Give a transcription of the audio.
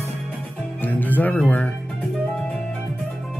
Ninjas everywhere.